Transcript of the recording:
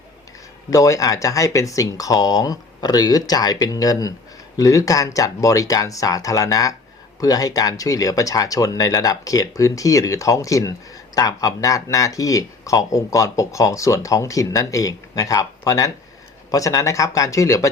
โดยอาจจะให้เป็นสิ่งของหรือจ่ายเป็นเงิน หรือการจัดบริการสาธารณะ เพื่อให้การช่วยเหลือประชาชนในระดับเขตพื้นที่หรือท้องถิ่น ตามอำนาจหน้าที่ขององค์กรปกครองส่วนท้องถิ่นนั่นเองนะครับ เพราะฉะนั้นนะครับการช่วยเหลือประ